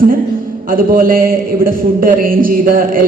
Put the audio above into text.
അതുപോലെ ഇവിടെ food arrange ചെയ്ത.